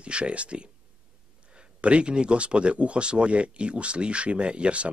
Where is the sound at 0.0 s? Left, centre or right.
Right.